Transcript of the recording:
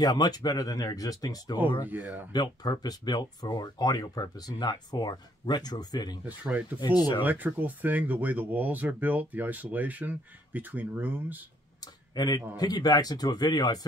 Yeah, much better than their existing store. Oh, yeah. Built, purpose-built for audio purpose and not for retrofitting. That's right. The full electrical thing, the way the walls are built, the isolation between rooms. And it piggybacks into a video I